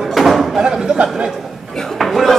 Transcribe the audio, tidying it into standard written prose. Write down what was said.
あ、なんか溝買ってない。これは。